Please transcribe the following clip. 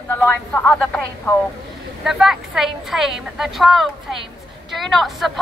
The line for other people. The vaccine team, the trial teams, do not support.